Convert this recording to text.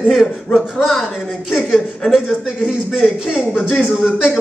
Here reclining and kicking, and they just thinking he's being king, but Jesus is thinking